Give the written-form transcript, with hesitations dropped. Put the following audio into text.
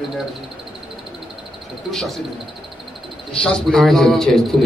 L'énergie. J'ai tout chassé de moi. Je chasse pour les I have blancs. chased too.